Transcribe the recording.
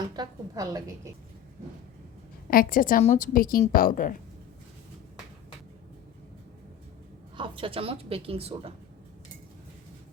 খুব ভালো লাগে কেক। 1 চা চামচ baking powder, half চা চামচ বেকিং সোডা।